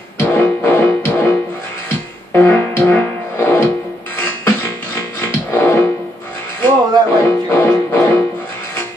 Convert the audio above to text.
Whoa, that went.